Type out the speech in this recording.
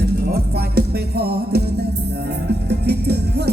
รถไฟไปขอเธอแต่งงานคิดถึงคน